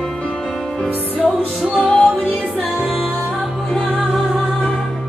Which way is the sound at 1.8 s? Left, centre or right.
Left.